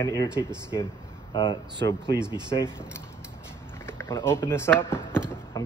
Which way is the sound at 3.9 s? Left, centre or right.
Centre.